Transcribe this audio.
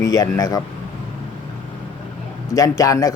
มียันนะครับ ยันจานนะ